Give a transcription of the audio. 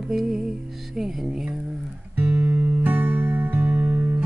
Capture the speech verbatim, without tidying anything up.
Be seeing you.